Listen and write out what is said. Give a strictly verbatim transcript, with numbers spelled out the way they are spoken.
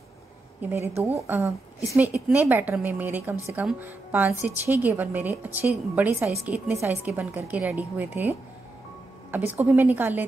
ये मेरे दो, इसमें इतने बैटर में मेरे कम से कम पाँच से छः घेवर मेरे अच्छे बड़े साइज़ के, इतने साइज़ के बन करके रेडी हुए थे। अब इसको भी मैं निकाल लेती।